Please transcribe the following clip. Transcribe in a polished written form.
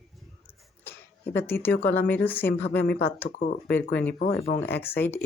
এবার তৃতীয় কলামেরও সেমভাবে আমি পার্থক্য বের করে নিব এবং এক সাইড।